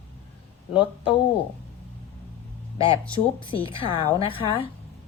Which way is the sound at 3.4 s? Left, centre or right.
Centre.